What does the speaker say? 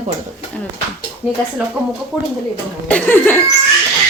కూడదు. నీకు అసలు ఒక్క ముక్క కూడా ఇందులో ఇవ్వను.